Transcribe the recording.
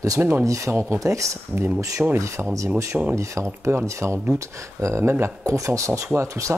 De se mettre dans les différents contextes d'émotions, les différentes émotions, les différentes peurs, les différents doutes, même la confiance en soi, tout ça.